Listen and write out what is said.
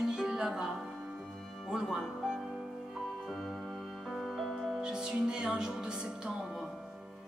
Une île là-bas, au loin. Je suis née un jour de septembre.